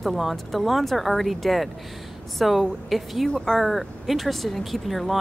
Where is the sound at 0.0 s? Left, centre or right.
Centre.